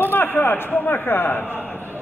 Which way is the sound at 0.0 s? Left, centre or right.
Left.